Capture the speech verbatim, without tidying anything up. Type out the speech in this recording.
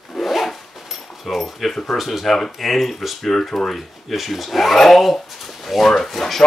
So if the person is having any respiratory issues at all, or if they're